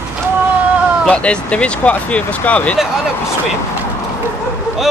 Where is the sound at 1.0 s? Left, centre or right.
Centre.